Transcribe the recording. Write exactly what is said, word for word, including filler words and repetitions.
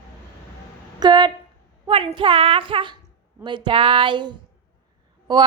เกิดวันพระค่ะ ไม่ใช่